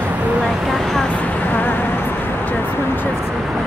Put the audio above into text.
Like a house of cards, just one drifted.